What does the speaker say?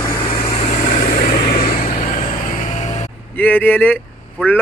ഈ ഏരിയയിൽ ഫുള്ള്.